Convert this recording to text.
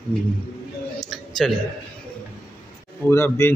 चलिए पूरा बेंच।